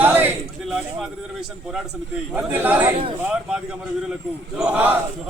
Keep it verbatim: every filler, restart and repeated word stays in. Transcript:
వర్ధిల్లాలి మాదిగ రిజర్వేషన్ పోరాట సమితి. జోహార్ మాదిగ అమర వీరులకు.